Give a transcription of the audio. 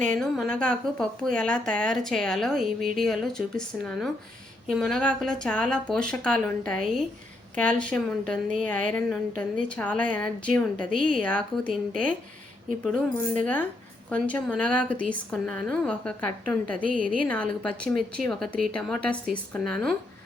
నేను మునగాకు పప్పు ఎలా తయారు చేయాలో ఈ వీడియోలో చూపిస్తున్నాను. ఈ మునగాకులో చాలా పోషకాలు ఉంటాయి. కాల్షియం ఉంటుంది, ఐరన్ ఉంటుంది, చాలా ఎనర్జీ ఉంటుంది ఈ ఆకు తింటే. ఇప్పుడు ముందుగా కొంచెం మునగాకు తీసుకున్నాను, ఒక కట్ట ఉంటుంది ఇది. 4 పచ్చిమిర్చి, ఒక 3 టమోటాస్ తీసుకున్నాను.